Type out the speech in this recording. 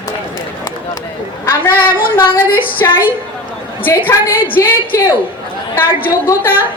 আমরা এমন বাংলাদেশ চাই যেখানে যে কেউ তার যোগ্যতা।